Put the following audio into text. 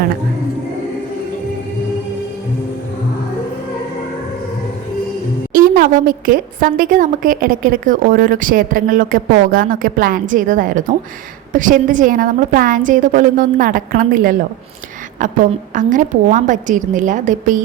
ഈ നവമിക്ക് സന്ധ്യയ്ക്ക് നമുക്ക് ഇടയ്ക്കിടയ്ക്ക് ഓരോരോ ക്ഷേത്രങ്ങളിലൊക്കെ പോകാമെന്നൊക്കെ പ്ലാൻ ചെയ്തതായിരുന്നു. പക്ഷെ എന്ത് ചെയ്യാനാ, നമ്മൾ പ്ലാൻ ചെയ്ത പോലെ ഒന്നും നടക്കണം എന്നില്ലല്ലോ. അപ്പം അങ്ങനെ പോകാൻ പറ്റിയിരുന്നില്ല. അതിപ്പോൾ ഈ